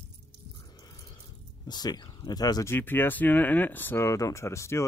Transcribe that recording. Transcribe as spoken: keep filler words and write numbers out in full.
Let's see. It has a G P S unit in it, so don't try to steal it.